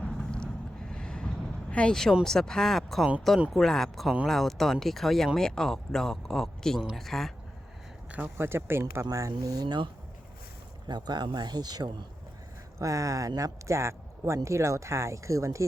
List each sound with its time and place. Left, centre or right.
0.0 s vehicle: centre
0.9 s a sound: centre
1.7 s speech: centre
8.4 s speech: right
9.0 s speech: right
12.8 s speech: right